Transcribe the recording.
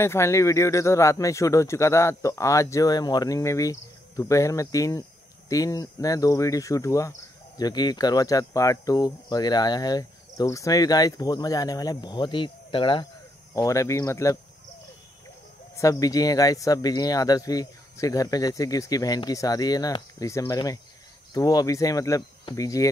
Finally video तो रात में शूट हो चुका था, तो आज जो है मॉर्निंग में भी दोपहर में तीन दो वीडियो शूट हुआ, जो कि करवा चौथ पार्ट 2 वगैरह आया है। तो उसमें भी गाइस बहुत मज़ा आने वाला है, बहुत ही तगड़ा। और अभी मतलब सब बिजी हैं गाइस, सब बिजी हैं। आदर्श भी उसके घर पे, जैसे कि उसकी बहन की शादी है ना दिसंबर में, तो वो अभी से ही मतलब बिजी है।